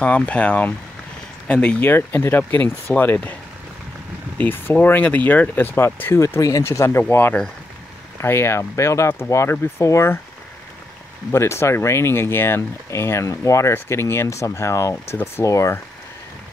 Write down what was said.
Compound, and the yurt ended up getting flooded. The flooring of the yurt is about 2 or 3 inches underwater. I bailed out the water before, but it started raining again and water is getting in somehow to the floor.